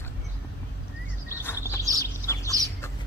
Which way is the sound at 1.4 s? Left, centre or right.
Centre.